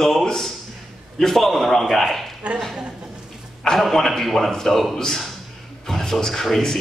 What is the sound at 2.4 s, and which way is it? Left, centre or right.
Speech, right.